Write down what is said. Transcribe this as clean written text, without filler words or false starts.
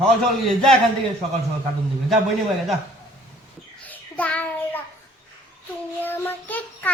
সকাল সকাল গিয়ে যা এখান থেকে, সকাল সকাল কার্টুন দেখবে, যা বই নিয়ে যা। দাঁড়া, তুমি আমাকে।